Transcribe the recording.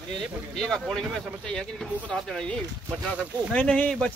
ये नहीं, ठीक है, फोन में समस्या ये है कि इनके मुंह पर हाथ देना ही नहीं, बचना सबको। नहीं नहीं।